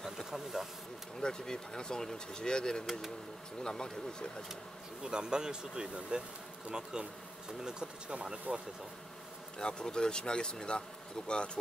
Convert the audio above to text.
만족합니다. 병달TV 방향성을 좀 제시해야 되는데 지금 뭐 중구난방 되고 있어요, 사실. 중구난방일 수도 있는데 그만큼 재밌는 컨텐츠가 많을 것 같아서. 네, 앞으로 더 열심히 하겠습니다. 구독과 좋아요.